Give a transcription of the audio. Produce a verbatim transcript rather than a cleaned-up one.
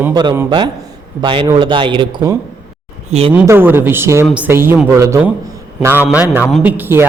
ரொம்ப ரொம்ப பயனுள்ளதாக இருக்கும். எந்த ஒரு விஷயம் செய்யும் பொழுதும் நாம் நம்பிக்கையாக.